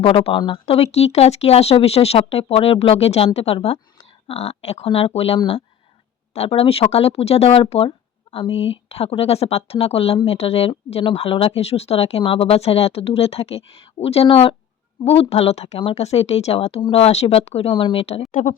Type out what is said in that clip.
বড় পাওনা। তবে কি কাজ কি আসা বিষয় সবটাই পরের ব্লগে জানতে পারবা, এখন আর কইলাম না। তারপর আমি সকালে পূজা দেওয়ার পর আমি ঠাকুরের কাছে প্রার্থনা করলাম মেয়েটারে যেন ভালো রাখে, সুস্থ রাখে, মা বাবা ছেড়ে এত দূরে থাকে, ও যেন বহুত ভালো থাকে, আমার কাছে এটাই চাওয়া। তোমরাও আশীর্বাদ করো আমার মেয়েটারে। তারপর।